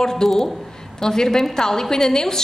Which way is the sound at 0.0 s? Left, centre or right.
Centre.